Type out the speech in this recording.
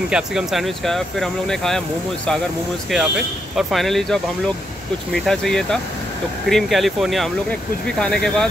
Capsicum sandwich खाया, फिर हम लोग ने खाया मोमोज, सागर मोमोज के यहाँ पे। और फाइनली जब हम लोग कुछ मीठा चाहिए था तो क्रीम कैलिफोर्निया। हम लोग ने कुछ भी खाने के बाद।